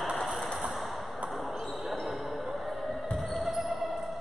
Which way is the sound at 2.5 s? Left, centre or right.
Centre.